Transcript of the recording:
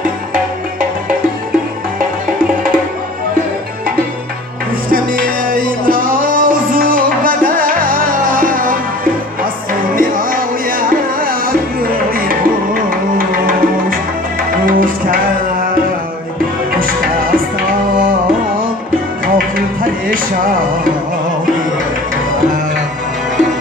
گفتم ای نازو بدن از تو می‌آید بوی خوش، گفت که پشت استان کاکل پریشانی.